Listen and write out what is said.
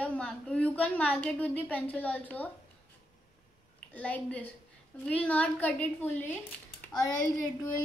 Marked. You can mark it with the pencil also, like this. We'll not cut it fully or else it will.